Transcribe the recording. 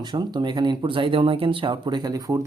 তুমি এখানে ইনপুট যাই দাও না কেন, সে আউটপুটে খালি 4।